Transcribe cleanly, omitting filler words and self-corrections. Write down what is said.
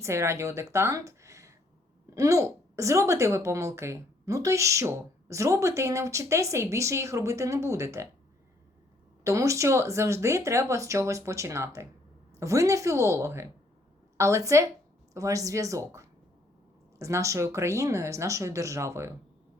Цей радіодиктант. Ну, зробите ви помилки, ну то й що? Зробите і навчитеся, і більше їх робити не будете. Тому що завжди треба з чогось починати. Ви не філологи, але це ваш зв'язок з нашою країною, з нашою державою.